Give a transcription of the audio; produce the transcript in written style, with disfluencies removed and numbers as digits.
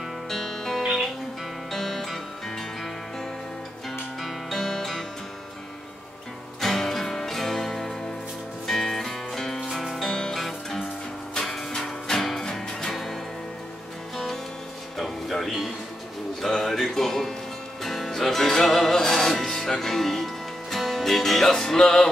Там вдали, за рекой, зажигались огни, в небе ясно.